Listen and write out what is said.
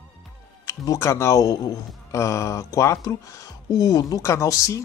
no canal 4, o U no canal 5.